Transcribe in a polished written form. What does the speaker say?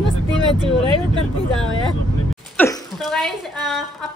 मस्ती में चूर है, वो करती जाओ यार। तो गाइस।